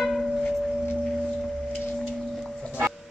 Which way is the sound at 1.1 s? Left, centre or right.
Centre.